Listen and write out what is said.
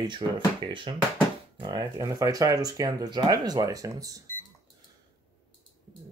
Age verification. All right, and if I try to scan the driver's license,